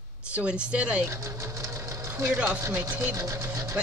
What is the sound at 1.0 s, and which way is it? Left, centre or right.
Speech, right.